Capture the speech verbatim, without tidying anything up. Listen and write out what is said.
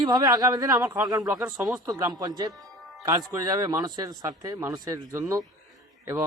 এইভাবে আগামী দিনে আমার খড়গ্রাম ব্লকের সমস্ত গ্রাম পঞ্চায়েত কাজ করে যাবে মানুষের স্বার্থে, মানুষের জন্য এবং।